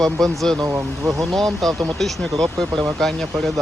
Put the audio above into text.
Бензиновим двигуном та автоматичною коробкою перемикання передач.